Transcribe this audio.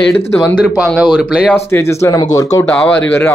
எடுத்துட்டு வந்திருப்பாங்க. ஒரு பிளே ஆஃப் ஸ்டேஜஸ்ல நமக்கு ஒர்க் அவுட் ஆவார் இவர்.